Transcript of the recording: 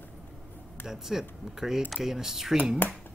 That's it. Create kayo ng stream.